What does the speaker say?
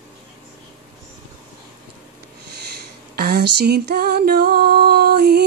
明日の。